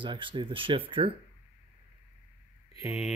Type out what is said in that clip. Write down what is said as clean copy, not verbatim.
Is actually the shifter.